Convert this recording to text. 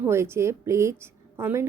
হয়েছে please comment.